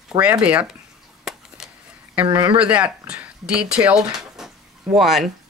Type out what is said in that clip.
Grab it. And remember that detailed one.